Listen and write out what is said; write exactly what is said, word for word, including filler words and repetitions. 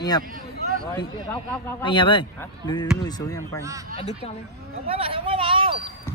Anh Hiệp. Anh Hiệp ơi, đứng, đứng lùi xuống em quay. Em đứng cao lên.